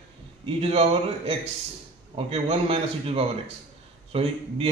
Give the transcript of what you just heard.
E to the power x, okay, 1 minus e to the power x. So we